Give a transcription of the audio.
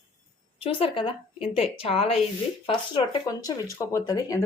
చూసారు కదా, ఇంతే, చాలా ఈజీ. ఫస్ట్ రొట్టె కొంచెం ఇచ్చుకోపోతుంది.